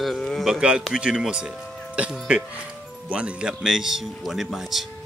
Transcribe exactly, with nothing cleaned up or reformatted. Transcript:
Mpaka tuiche ni mose. Bwana ila meshi wane machi.